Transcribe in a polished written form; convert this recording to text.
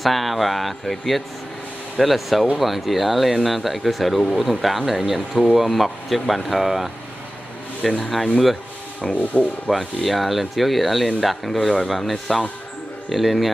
Xa và thời tiết rất là xấu, và chị đã lên tại cơ sở đồ gỗ Tùng 8 để nhận thu mộc chiếc bàn thờ trên 20 bằng gỗ gụ. Và chị lần trước chị đã lên đặt chúng tôi rồi và hôm nay xong chị lên.